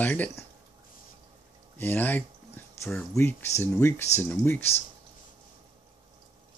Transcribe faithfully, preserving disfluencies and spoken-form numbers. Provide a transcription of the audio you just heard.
Magnet. And I, for weeks and weeks and weeks,